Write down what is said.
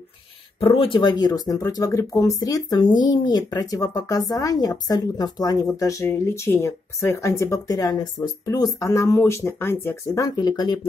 Противовирусным, противогрибковым средством, не имеет противопоказаний абсолютно в плане вот даже лечения своих антибактериальных свойств. Плюс она мощный антиоксидант, великолепно.